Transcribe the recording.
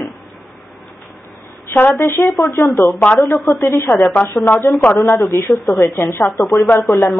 সারা দেশে এ পর্যন্ত 12,30,509 জন করোনা রোগী সুস্থ হয়েছেন। স্বাস্থ্য পরিবার কল্যাণ।